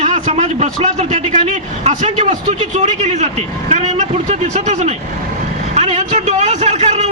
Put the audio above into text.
हा समाज बसला तर त्या ठिकाणी असंख्य वस्तूची चोरी केली जाते, कारण यांना पुढचं दिसतच नाही आणि यांचं डोळा सरकारनं.